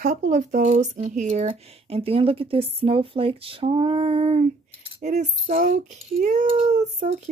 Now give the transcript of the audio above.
Couple of those in here. And then look at this snowflake charm. It is so cute, so cute.